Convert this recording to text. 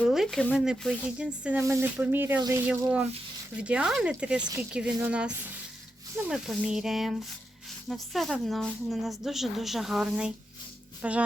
Великий, єдине, ми не поміряли його в діаметрі, скільки він у нас. Ну, ми поміряємо. Но все одно він у нас дуже-дуже гарний. Бажаю.